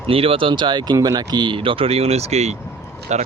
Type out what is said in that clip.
নির্বাচন চায় কিংবা নাকি ডক্টর ইউনূসকেই তারা।